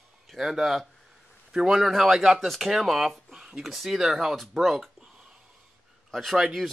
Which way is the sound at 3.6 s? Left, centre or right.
Centre.